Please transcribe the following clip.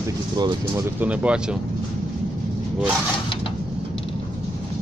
Такі кролики, може, хто не бачив. Ось.